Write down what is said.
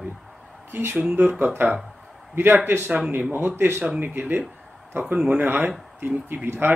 কি সুন্দর কথা! বিরাটের সামনে, মহতের সামনে গেলে তখন মনে হয় তিনি কি বিরাট।